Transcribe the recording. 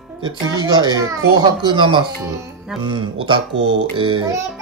で、次が、紅白なます。うん、おたこ、